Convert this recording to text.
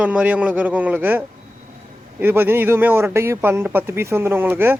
மாதிரி உங்களுக்கு இருக்கும் உங்களுக்கு. இது பார்த்தீங்கன்னா இதுவுமே ஒரு அட்டைக்கு 12 10 பீஸ் வந்துடும் உங்களுக்கு.